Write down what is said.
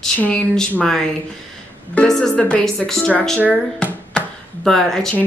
Change my, this is the basic structure, but I changed.